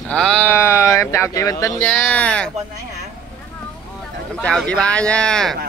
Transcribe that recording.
Em chào chị Bình Tinh nha. Em chào chị Ba nha.